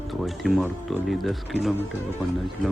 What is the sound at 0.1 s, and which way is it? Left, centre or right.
Speech, centre.